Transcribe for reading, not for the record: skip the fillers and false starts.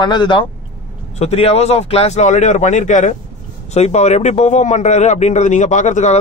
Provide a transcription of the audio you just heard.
பண்ணது தான். So 3 hours of கிளாஸில் ஆல்ரெடி அவர் பண்ணியிருக்காரு. ஸோ இப்போ அவர் எப்படி பெர்ஃபார்ம் பண்ணுறாரு அப்படின்றத நீங்கள் பார்க்கறதுக்காக.